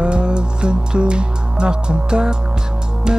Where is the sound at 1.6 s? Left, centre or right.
Right.